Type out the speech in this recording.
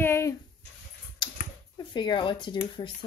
Okay. We'll figure out what to do for